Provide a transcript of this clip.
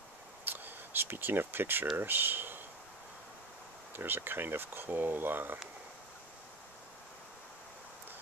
Speaking of pictures, there's a kind of cool.